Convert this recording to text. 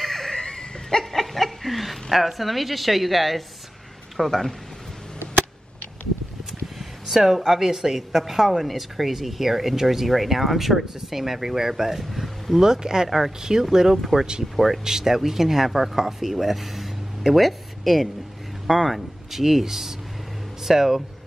Oh, so let me just show you guys. Hold on. So obviously the pollen is crazy here in Jersey right now. I'm sure it's the same everywhere, but look at our cute little porchy porch that we can have our coffee with. With, in, on, jeez. So.